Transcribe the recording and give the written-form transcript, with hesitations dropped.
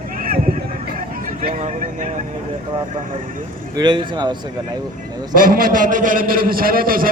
Video తీసిన వస్తుంది live. బహుమతి అందజేయడం జరుగుతుంది. సెలవుతో.